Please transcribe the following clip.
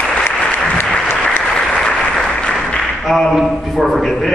Before I forget